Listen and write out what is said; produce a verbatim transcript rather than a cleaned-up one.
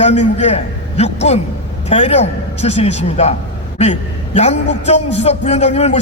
대한민국의 육군 대령 출신이십니다. 우리 양국종 수석 부위원장님을 모시.